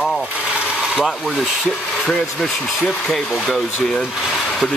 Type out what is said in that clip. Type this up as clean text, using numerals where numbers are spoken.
Off right where the transmission shift cable goes in, but